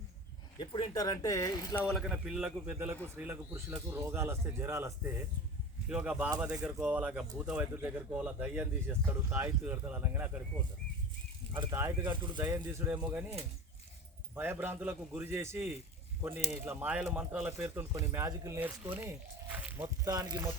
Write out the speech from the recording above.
ఎప్పుడు వింటారంటే ఇంట్లో వాళ్ళకైనా పిల్లలకు, పెద్దలకు, స్త్రీలకు, పురుషులకు రోగాలు వస్తే, జ్వరాలు వస్తే ఈ ఒక బాబా దగ్గరకు పోవాలా, ఒక భూత వైద్యుడి దగ్గరకు పోవాలా, దయ్యం తీసేస్తాడు, తాయితు కడతాడు అనగానే అక్కడికి పోతారు. అటు తాయితు కట్టుడు దయ్యం తీసుడేమో కానీ భయభ్రాంతులకు గురి చేసి కొన్ని ఇట్లా మాయల మంత్రాల పేరుతో కొన్ని మ్యాజిక్లు నేర్చుకొని మొత్తానికి.